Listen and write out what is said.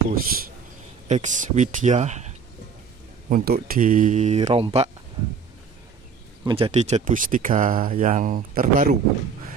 Bus X Widya untuk dirombak menjadi Jetbus 3 yang terbaru.